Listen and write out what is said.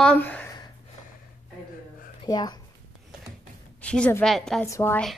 I do. Yeah. She's a vet, that's why.